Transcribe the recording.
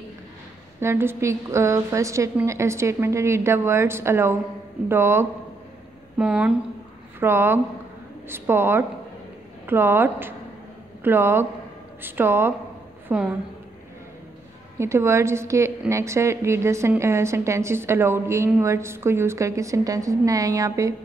Learn to speak first statement है, read the words aloud. Dog, pond, frog, spot, clot, clock, stop, phone. ये थे words इसके। Next है read the sentences aloud. ये इन words को use करके sentences बनाए हैं यहाँ पे।